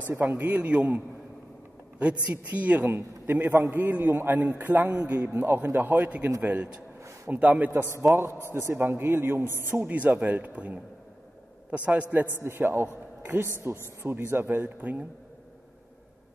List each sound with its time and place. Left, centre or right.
0.2 s speech: right
2.9 s a man's voice: right
5.9 s speech: right
8.1 s a man's voice: right
9.4 s a man's voice: left
9.7 s speech: right
12.4 s a man's voice: right